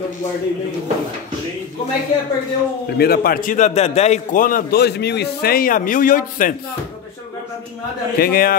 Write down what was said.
Guardei bem. Como é que é perder o... Primeira partida, Dedé e Cona, 2.100 a 1.800. Quem ganhar